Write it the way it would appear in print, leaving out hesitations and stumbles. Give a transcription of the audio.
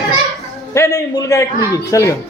हे नाही, मुलगा एक मुलगी, चल ग.